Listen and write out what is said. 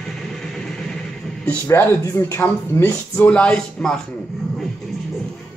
Ich werde diesen Kampf nicht so leicht machen.